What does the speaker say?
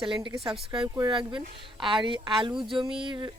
চ্যানেলটিকে সাবস্ক্রাইব করে রাখবেন। আর এই আলু জমির